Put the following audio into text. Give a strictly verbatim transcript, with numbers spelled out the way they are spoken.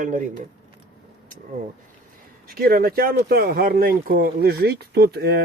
Рівним. О. Шкіра натягнута, гарненько лежить. Тут е,